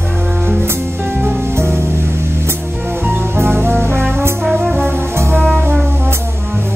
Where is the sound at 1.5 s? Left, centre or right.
Right.